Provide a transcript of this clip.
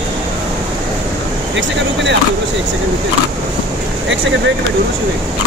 एक सेकंड रुके नहीं आप, उर्वशी, एक सेकंड रुके, एक second wait wait Urvashi wait.